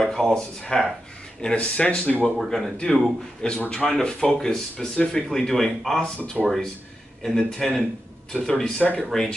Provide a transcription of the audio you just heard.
Glycolysis hack. And essentially what we're going to do is we're trying to focus specifically doing oscillatories in the 10 to 30 second range.